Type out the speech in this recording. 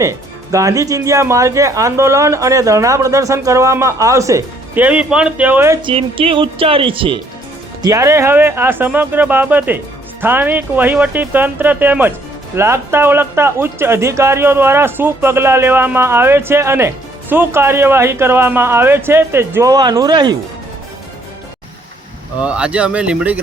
ગાંધી ચિંધ્યા માર્ગે આંદોલન અને ધરણા પ્રદર્શન કરવામાં આવશે તેવી પણ તેઓએ ચીમકી ઉચ્ચારી છે. ત્યારે હવે આ સમગ્ર બાબતે સ્થાનિક વહીવટી તંત્ર તેમજ લાગતા વળગતા ઉચ્ચ અધિકારીઓ દ્વારા શું પગલાં લેવામાં આવે છે અને શું કાર્યવાહી કરવામાં આવે છે તે જોવાનું રહ્યું. આજે અમે લીંબડી.